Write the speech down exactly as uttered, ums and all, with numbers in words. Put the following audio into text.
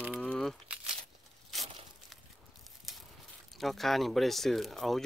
อืม นอกคานี่บ่ได้ซื้อเอา